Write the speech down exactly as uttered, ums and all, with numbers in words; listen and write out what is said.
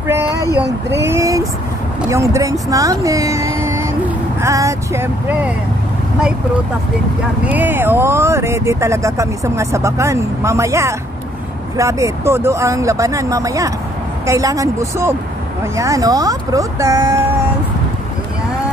Yung drinks, yung drinks namin. At syempre, may prutas din kami. Oh, ready talaga kami sa mga sabakan mamaya. Grabe, todo ang labanan mamaya. Kailangan busog. Ayan, oh, prutas. Ayan.